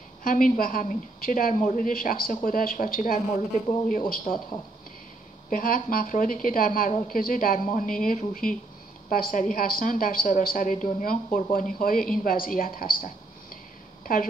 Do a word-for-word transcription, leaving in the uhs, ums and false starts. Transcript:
همین و همین، چه در مورد شخص خودش و چه در مورد باقی استادها. به حتم افرادی که در مراکز درمانی روحی بستری هستند در سراسر دنیا قربانی های این وضعیت هستند.